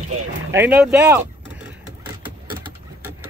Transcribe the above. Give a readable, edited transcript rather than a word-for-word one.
Ain't no doubt.